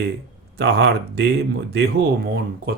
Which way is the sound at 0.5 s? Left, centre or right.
Right.